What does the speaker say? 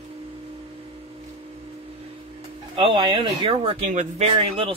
Oh, Iona, you're working with very little